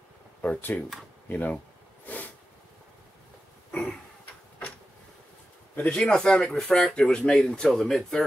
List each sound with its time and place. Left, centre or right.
0.4 s speech: left
2.0 s snort: left
5.8 s speech: centre